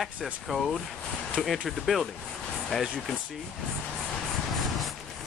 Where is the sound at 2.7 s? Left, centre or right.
Centre.